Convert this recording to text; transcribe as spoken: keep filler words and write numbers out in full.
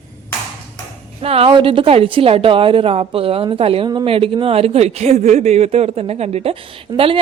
ആ ഒരു ഇത് കഴിച്ചില്ല കേട്ടോ, ആ ഒരു റാപ്പ്. അങ്ങനെ തലേന്നൊന്നും മേടിക്കുന്ന ആരും കഴിക്കരുത്, ദൈവത്തെ ഓർത്ത് തന്നെ കണ്ടിട്ട്. എന്തായാലും.